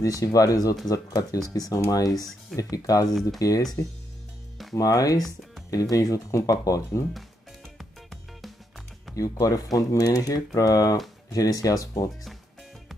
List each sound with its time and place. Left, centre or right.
0.0 s speech: left
4.7 s speech: left
9.1 s speech: left